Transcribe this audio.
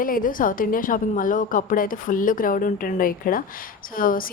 లేదు, south India shopping మాల్లో ఒకప్పుడు అయితే ఫుల్ క్రౌడ్ ఉంటుండే ఇక్కడ. సో.